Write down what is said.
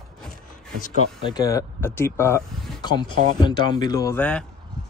It's got like a deeper compartment down below there.